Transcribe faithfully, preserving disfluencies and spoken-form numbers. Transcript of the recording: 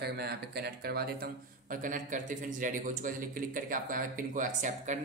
मैं यहाँ पे कनेक्ट करवा देता हूँ और कनेक्ट करते फ्रेंड्स रेडी हो चुका है। चलिए क्लिक करके आपको यहाँ पे पिन को एक्सेप्ट करना।